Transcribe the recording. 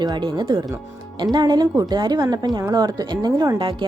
പരിപാടി അങ്ങ് തീർന്നു. എന്താണേലും കൂട്ടുകാർ വന്നപ്പോൾ ഞങ്ങൾ ഓർത്തു എന്തെങ്കിലും ഉണ്ടാക്കിയാൽ.